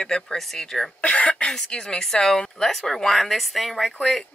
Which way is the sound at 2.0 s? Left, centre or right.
Centre.